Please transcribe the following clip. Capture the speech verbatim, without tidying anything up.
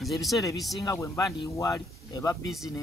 Nze ebiseera ebisinga bwe mba ndi waali eba bizinesi.